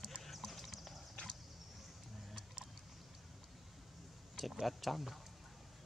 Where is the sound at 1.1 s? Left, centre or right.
Centre.